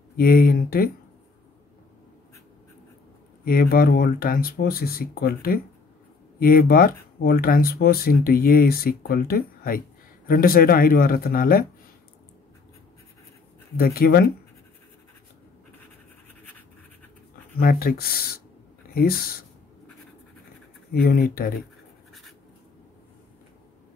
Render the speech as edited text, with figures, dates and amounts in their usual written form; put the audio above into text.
A into A bar whole transpose is equal to A bar whole transpose into A is equal to I. ரெண்டு சைடும் ஐ வர்றதுனால the given matrix is unitary.